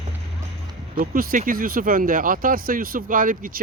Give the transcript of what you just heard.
9-8 Yusuf önde. Atarsa Yusuf galip gidecek.